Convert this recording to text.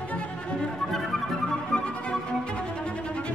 (no speech)